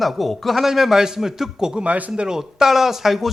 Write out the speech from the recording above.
그 하나님의 말씀을 듣고 그 말씀대로 따라 살고자.